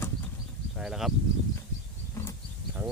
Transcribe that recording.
ใส่แล้วครับ ถัง